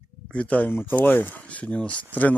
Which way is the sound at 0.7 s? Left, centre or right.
Left.